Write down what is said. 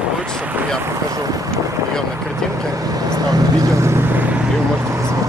Получится, то я покажу ее на картинке, поставлю видео, и вы можете посмотреть.